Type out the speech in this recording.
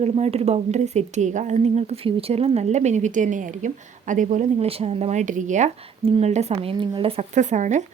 ായിട്ടൊരു boundary set ചെയ്യുക. അത് നിങ്ങൾക്ക് ഫ്യൂച്ചറിൽ നല്ല ബെനിഫിറ്റ് തന്നെയായിരിക്കും. അതേപോലെ നിങ്ങൾ ശാന്തമായിട്ടിരിക്കുക. നിങ്ങളുടെ സമയം നിങ്ങളുടെ സക്സസ് ആണ്.